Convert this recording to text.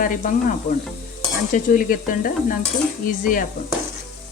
ಬಾರಿ ಬಂಗ ಆಪುಂಡು. ಅಂಚ ಚೂಲಿಗೆತ್ತುಂಡ ನಂಗೆ ಈಸಿ ಆಪುಂಡು.